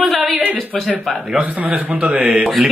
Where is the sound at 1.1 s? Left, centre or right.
Right.